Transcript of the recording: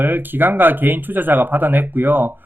기관과 개인 투자자가 받아냈고요.